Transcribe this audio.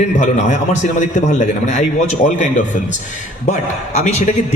ভালো না হয়, আমার সিনেমা দেখতে ভালো লাগে না। মানে I watch all kind of films, but আমি সেটাকে।